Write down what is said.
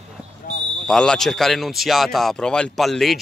Palla a cercare Nunziata, prova il palleggio.